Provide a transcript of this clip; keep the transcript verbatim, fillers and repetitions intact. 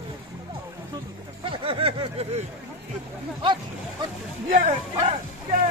Nie, nie, nie!